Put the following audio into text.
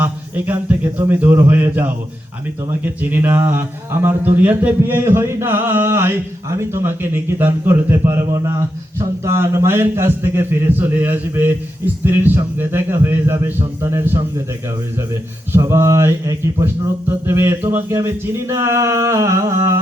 এখান থেকে তুমি দূর হয়ে যাও, আমি তোমাকে চিনি না, আমার দুনিয়াতে বিয়ে হই নাই, আমি তোমাকে নেকি দান করতে পারবো না। সন্তান মায়ের কাছ থেকে ফিরে চলে আসবে, স্ত্রীর সঙ্গে দেখা হয়ে যাবে, সন্তানের সঙ্গে দেখা হয়ে যাবে, সবাই একই প্রশ্নের উত্তর দেবে, তোমাকে আমি চিনি না।